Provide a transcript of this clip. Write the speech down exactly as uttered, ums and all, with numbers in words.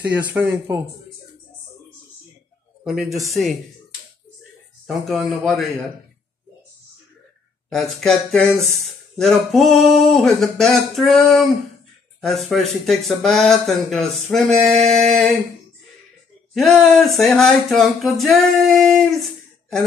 See a swimming pool. Let me just see. Don't go in the water yet. That's Catherine's little pool in the bathroom. That's where she takes a bath and goes swimming. Yeah, say hi to Uncle James.